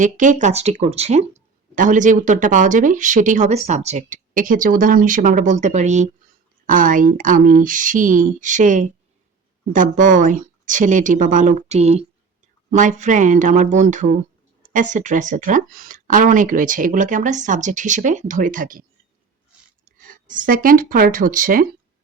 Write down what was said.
কে কাজটি করছে, তাহলে যে উত্তরটা পাওয়া যাবে সেটি হবে সাবজেক্ট। এক্ষেত্রে উদাহরণ হিসেবে আমরা বলতে পারি আই, আমি, she, say, the boy, ছেলেটি বা বালকটি, my friend, আমার বন্ধু, এটসেট্রা এটসেট্রা। আরো অনেক রয়েছে, এগুলোকে আমরা সাবজেক্ট হিসেবে ধরে থাকি। সেকেন্ড পার্ট হচ্ছে